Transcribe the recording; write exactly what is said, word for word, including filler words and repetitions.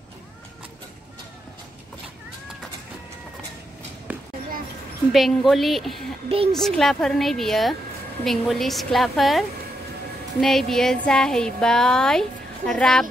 Bengali सिख्लाफोर नै बियो बेंगलि सिख्लाफोर नै बियो जाहैबाय। राब।